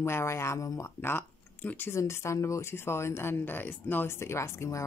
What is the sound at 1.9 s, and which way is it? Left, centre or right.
Speech, left.